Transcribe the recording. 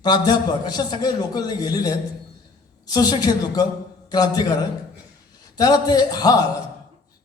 प्राध्यापक, असे सगळे लोक जे गेलेले आहेत, सुशिक्षित लोक, क्रांतिकारक, त्यांना ते हाल.